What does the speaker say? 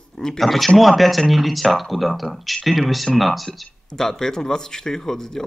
Не А почему опять они летят куда-то? 4.18. Да, при этом 24 ход сделал.